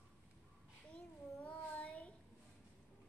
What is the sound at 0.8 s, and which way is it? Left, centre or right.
Child singing, left.